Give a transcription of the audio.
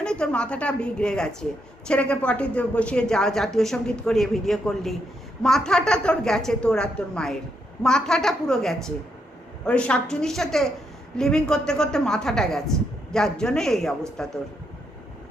তোর মাথাটা বিগড়ে গেছে। ছেলেকে পটি বসিয়ে যা জাতীয় সঙ্গীত করিয়ে ভিডিও করলি, মাথাটা তোর গেছে, তোর আর তোর মায়ের মাথাটা পুরো গেছে। ওই শাকচুনির সাথে লিভিং করতে করতে মাথাটা গেছে, যার জন্য এই অবস্থা তোর।